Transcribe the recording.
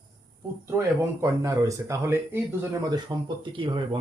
পুত্র এবং কন্যা রয়েছে, তাহলে এই দুজনের মধ্যে সম্পত্তি কিভাবে